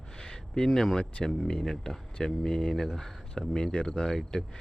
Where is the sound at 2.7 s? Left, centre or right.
Centre.